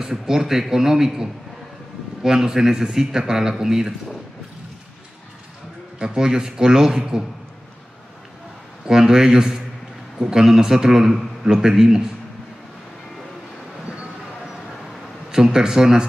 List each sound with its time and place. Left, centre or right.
0.0 s speech: centre
5.9 s speech: centre
8.8 s speech: centre
15.3 s speech: centre